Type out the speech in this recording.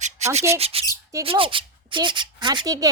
ลองจิก จิกลูก จิก หัดจิกเก